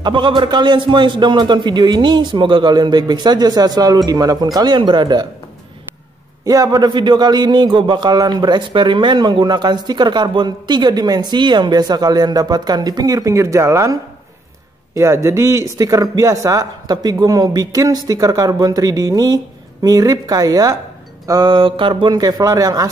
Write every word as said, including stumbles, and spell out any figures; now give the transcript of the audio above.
Apa kabar kalian semua yang sedang menonton video ini? Semoga kalian baik-baik saja, sehat selalu dimanapun kalian berada. Ya, pada video kali ini gue bakalan bereksperimen menggunakan stiker karbon tiga dimensi yang biasa kalian dapatkan di pinggir-pinggir jalan. Ya, jadi stiker biasa, tapi gue mau bikin stiker karbon tiga D ini mirip kayak eh, karbon Kevlar yang asli.